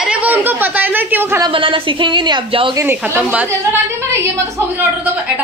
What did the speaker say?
अरे वो उनको पता है ना कि वो खाना बनाना सीखेंगे नहीं, आप जाओगे नहीं, खत्म बात। ये ମତେ ସବୁଦିନ ଅର୍ଡର ଦବ। ଏଟା।